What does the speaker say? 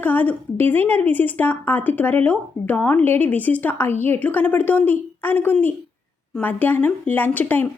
కాదు, డిజైనర్ విశిష్ట అతి త్వరలో డాన్ లేడీ విశిష్ట అయ్యేట్లు కనపడుతోంది అనుకుంది. మధ్యాహ్నం లంచ్ టైం.